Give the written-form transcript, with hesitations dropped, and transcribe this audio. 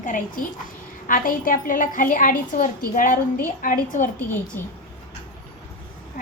करायची. आता इथे आपल्याला खाली 2.5 वरती गळा रुंदी 2.5 वरती घ्यायची.